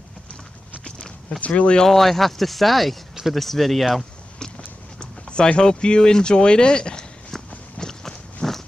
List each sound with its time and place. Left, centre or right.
1.5 s speech: left
1.9 s speech: centre
4.6 s run: left; by 8.6 s centre